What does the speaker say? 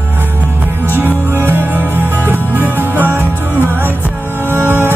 เปลี่ยนชีวิตก็เปลี่ยนไปเท่าไรเธอ